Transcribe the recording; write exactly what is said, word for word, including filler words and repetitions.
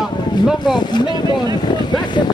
Long off, long on, back.